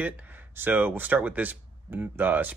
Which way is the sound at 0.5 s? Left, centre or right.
Right.